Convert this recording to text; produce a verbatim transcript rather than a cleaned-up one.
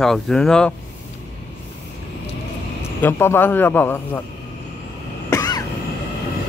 小时呢？用爸爸是要爸爸是。